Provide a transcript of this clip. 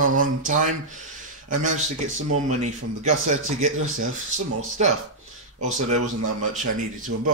Long time, I managed to get some more money from the gutter to get myself some more stuff. Also, there wasn't that much I needed to unbox.